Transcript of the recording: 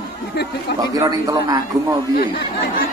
Kok kira ning Tulungagung apa piye?